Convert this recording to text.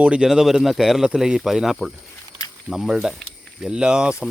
കോടി ജനത വരുന്ന കേരളത്തിലെ ഈ പൈനാപ്പിൾ നമ്മളുടെ എല്ലാ.